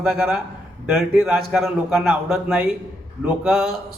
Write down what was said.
करा. डर्टी राजकारण लोकांना आवडत नाही. लोक.